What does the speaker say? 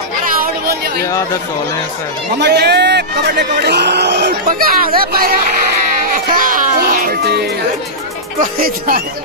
ये आदर्श हॉल है सर। कबड्डी कबड्डी कबड्डी पकड़। कोई।